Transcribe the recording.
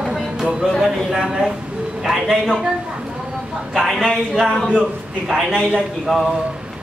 Được rồi, cái này làm đấy. Cái này nó, cái này làm được thì cái này là chỉ có.